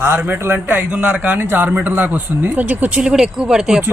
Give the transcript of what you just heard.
6 మీటర్లు అంటే 5.5 కాడి నుంచి 6 మీటర్ల దాకా వస్తుంది. కొంచెం కుర్చీలు కూడా ఎక్కువ పడతాయి.